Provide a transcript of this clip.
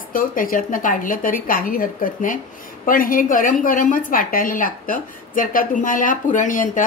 असतो त्याच्यातनं काढलं तरी काही हरकत नाही, पण हे गरम गरमच वाटायला लागतं. जर का तुम्हाला पुरण यंत्रात.